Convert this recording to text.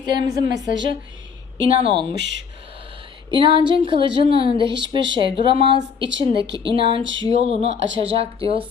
Meleklerimizin mesajı inan olmuş. İnancın kılıcının önünde hiçbir şey duramaz. İçindeki inanç yolunu açacak diyor.